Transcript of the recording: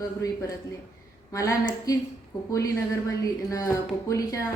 गृही परतले. मला नक्कीच खोपोली खोपोलीच्या.